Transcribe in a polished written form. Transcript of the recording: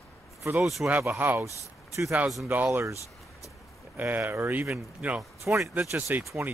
For those who have a house, $2,000, or even, 20, let's just say 20.